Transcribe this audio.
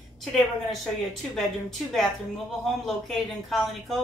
Today we're going to show you a two-bedroom, two-bathroom mobile home located in Colony Cove.